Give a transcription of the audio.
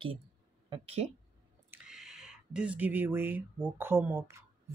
again. Okay, this giveaway will come up.